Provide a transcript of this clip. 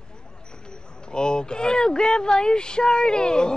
Oh, God. Ew, Grandpa, you sharted.